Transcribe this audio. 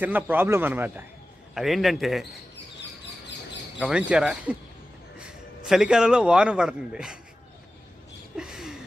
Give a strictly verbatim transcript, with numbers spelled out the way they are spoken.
చిన్న ప్రాబ్లం అనమాట. అదేంటంటే గమనించారా, చలికాలంలో వాన పడుతుంది.